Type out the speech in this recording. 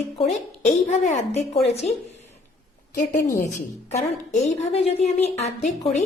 করে এইভাবে অর্ধেক করেছি, কেটে নিয়েছি, কারণ এইভাবে যদি আমি অর্ধেক করি।